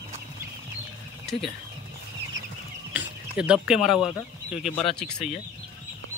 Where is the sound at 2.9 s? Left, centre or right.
Centre.